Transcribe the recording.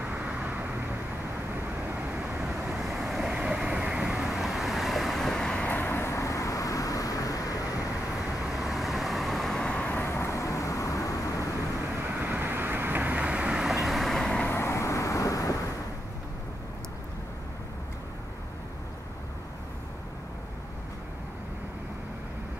(no speech)